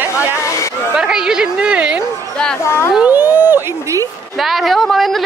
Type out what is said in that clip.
Ja. Waar gaan jullie nu in? Daar. Oeh, in die? Daar, helemaal in de